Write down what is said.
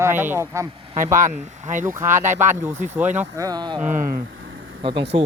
ต้องออกทำ ให้บ้านให้ลูกค้าได้บ้านอยู่สวยๆเนาะ เออ เราต้องสู้